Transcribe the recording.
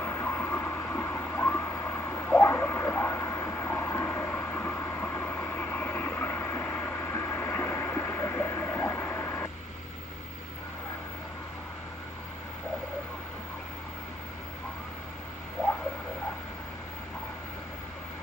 (no speech)